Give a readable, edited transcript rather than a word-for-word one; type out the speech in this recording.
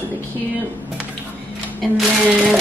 Really cute. And then